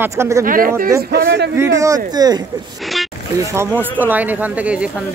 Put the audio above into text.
মাঝখান থেকে ভিডিওর মধ্যে ভিডিও হচ্ছে। এই সমস্ত লাইন এখান থেকে যেখান।